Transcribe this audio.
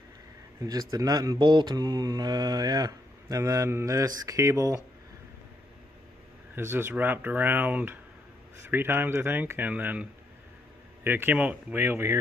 And just the nut and bolt, and yeah. And then this cable is just wrapped around 3 times, I think, and then it came out way over here.